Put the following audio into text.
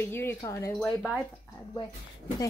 Unicorn and wave bye, and wave. Say.